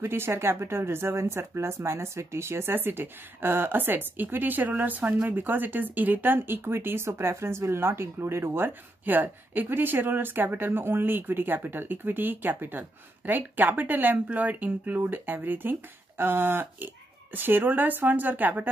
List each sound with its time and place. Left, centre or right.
0.0 s speech: right